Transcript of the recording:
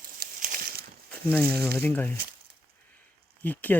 분명히 여기 어딘가에 이끼야.